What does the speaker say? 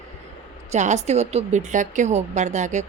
ಜಾಸ್ತಿ ಹೊತ್ತು ಬಿಡ್ಲಕ್ಕೆ ಹೋಗಬಾರ್ದು, ಹಾಗೆ.